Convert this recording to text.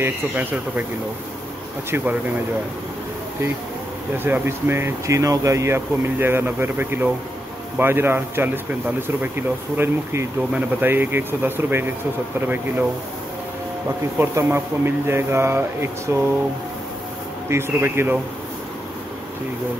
165 रुपये किलो, अच्छी क्वालिटी में जो है, ठीक। जैसे अब इसमें चीना होगा, ये आपको मिल जाएगा 90 रुपये किलो। बाजरा 40-45 रुपये किलो। सूरजमुखी जो मैंने बताई एक 110 रुपये, एक 170 रुपये किलो। बाकी खुरतम आपको मिल जाएगा 130 रुपये किलो, ठीक है।